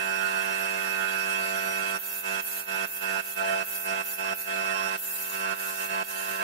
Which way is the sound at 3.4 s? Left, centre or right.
Left.